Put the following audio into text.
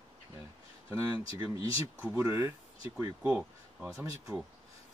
네, 저는 지금 29부를 찍고 있고 30부.